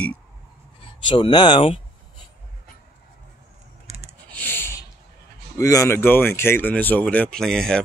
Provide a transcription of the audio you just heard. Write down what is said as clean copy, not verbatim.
So now we're gonna go, and Caitlin is over there playing, having